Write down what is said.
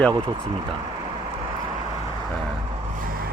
하고 좋습니다. 예.